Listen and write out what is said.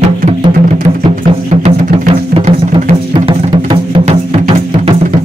(no speech)